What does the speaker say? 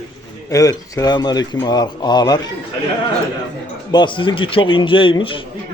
Evet, selamünaleyküm ağalar. Bak sizinki çok inceymiş.